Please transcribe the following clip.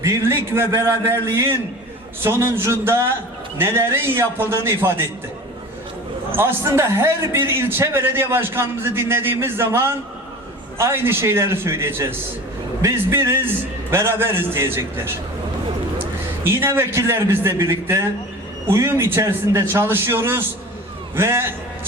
Birlik ve beraberliğin sonucunda nelerin yapıldığını ifade etti. Aslında her bir ilçe belediye başkanımızı dinlediğimiz zaman aynı şeyleri söyleyeceğiz. Biz biriz, beraberiz diyecekler. Yine vekillerimizle birlikte uyum içerisinde çalışıyoruz ve